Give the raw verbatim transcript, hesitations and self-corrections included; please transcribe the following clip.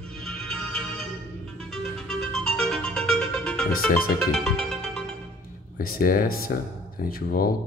Vai ser essa aqui. Vai ser essa. Então a gente volta.